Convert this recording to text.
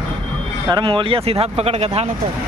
अरे मोलिया सीधा पकड़ गधा न तो।